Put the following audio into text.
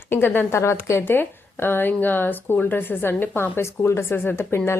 ఇంకా దాని తర్వాతకైతే ఇంకా స్కూల్ డ్రెస్సెస్ అండి. పాప స్కూల్ డ్రెస్సెస్ అయితే పిండాలి.